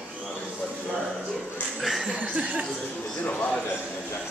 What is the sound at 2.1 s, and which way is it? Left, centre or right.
Chuckle, right.